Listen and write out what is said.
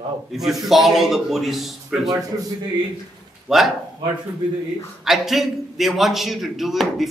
If you follow the Buddhist principles. What should be the age? What? What should be the age? I think they want you to do it.